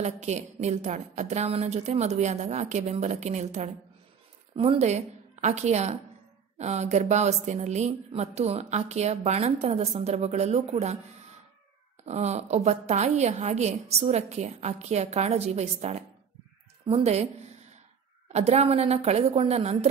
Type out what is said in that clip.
ಬೆಂಬಲಕ್ಕೆ ನಿಲ್ತಾಳೆ. ಅದ್ರಾಮನ ಜೊತೆ ಮದುವೆಯಾದಾಗ ಆಕೆಯ ಬೆಂಬಲಕ್ಕೆ ನಿಲ್ತಾಳೆ. ಮುಂದೆ ಆಕೆಯ ಗರ್ಭಾವಸ್ಥೆಯಲ್ಲಿ ಮತ್ತು ಆಕೆಯ ಬಾಣಂತನದ ಸಂದರ್ಭಗಳಲ್ಲೂ ಕೂಡ ಒಬ್ಬ ತಾಯಿಯ ಹಾಗೆ ಸೂರಕ್ಕೆ ಆಕೆಯ ಕಾಳಜಿ ವಹಿಸ್ತಾಳೆ. ಮುಂದೆ ಅದ್ರಾಮನನ್ನು ಕಳೆದುಕೊಂಡ ನಂತರ.